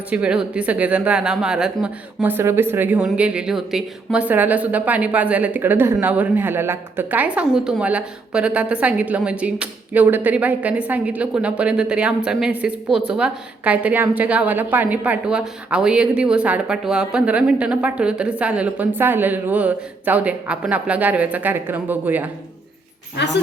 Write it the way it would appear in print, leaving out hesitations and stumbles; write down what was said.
वेळ होती, सगळेजण राणा मारत मसरं बिसरं घेऊन गेलेले होते. मसराला सुद्धा पाणी पाजायला तिकडं धरणावर न्यायला लागतं. काय सांगू तुम्हाला, परत आता सांगितलं म्हणजे एवढं तरी बायकांनी सांगितलं, कुणापर्यंत तरी आमचा मेसेज पोचवा, काहीतरी आमच्या गावाला पाणी पाठवा. अहो एक दिवस आड पाठवा, 15 मिनटानं पाठवलं तरी चालेल, पण चालेल व जाऊ दे, आपण आपला गारव्याचा कार्यक्रम बघूया. असं.